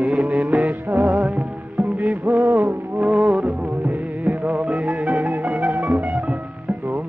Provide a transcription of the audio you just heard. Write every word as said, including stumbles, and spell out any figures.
নেশায় বিভোর হয়ে রবে।